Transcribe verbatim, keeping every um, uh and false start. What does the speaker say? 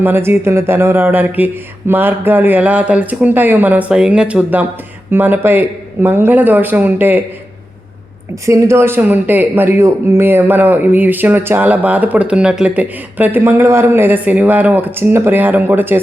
మన జీవితంలో ధనం రావడానికి మార్గాలు ఎలా తలుచుకుంటాయో మనం స్వయంగా చూద్దాం. మనపై మంగళ దోషం ఉంటే, శని దోషం ఉంటే మరియు మే మనం ఈ విషయంలో చాలా బాధపడుతున్నట్లయితే ప్రతి మంగళవారం లేదా శనివారం ఒక చిన్న పరిహారం కూడా చేసుకో.